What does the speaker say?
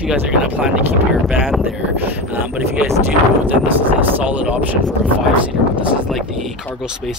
You guys are going to plan to keep your van there, but if you guys do, then this is a solid option for a 5-seater. But this is like the cargo space.